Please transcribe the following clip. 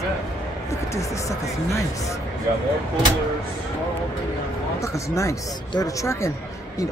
Look at this. This sucker's nice. You got more coolers. Sucker's nice. Dirty Trucking need.